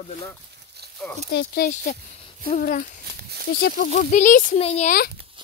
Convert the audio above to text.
Tutaj jest przejście. Dobra. Tu się pogubiliśmy, nie?